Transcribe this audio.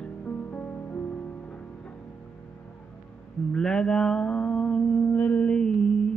Let down the leaves.